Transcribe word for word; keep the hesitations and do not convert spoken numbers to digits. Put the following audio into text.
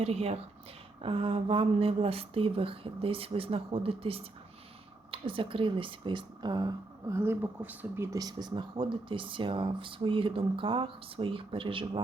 Енергіях, вам не властивих, десь ви знаходитесь, закрились ви глибоко в собі, десь ви знаходитесь в своїх думках, в своїх переживаннях.